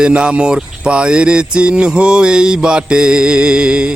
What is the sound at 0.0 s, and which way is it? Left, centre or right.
Mantra, centre.